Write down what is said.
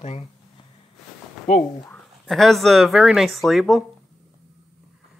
Thing. Whoa. It has a very nice label.